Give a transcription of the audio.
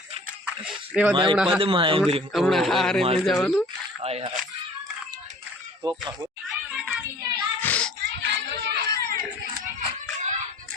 રેવા દે. મારી પદમાં એમ હમણાં હારે ને જવાનું. હાય હાય. ટોપમાં.